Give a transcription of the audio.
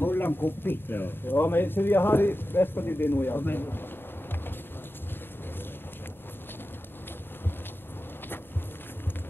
Holland kopi. Ja, men så jag har i väska till det nu, ja.